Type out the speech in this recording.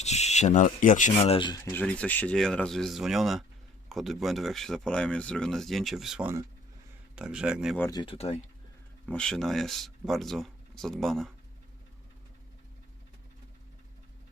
Jak się należy. Jeżeli coś się dzieje, od razu jest dzwonione. Kody błędów jak się zapalają, jest zrobione zdjęcie, wysłane. Także jak najbardziej tutaj maszyna jest bardzo zadbana.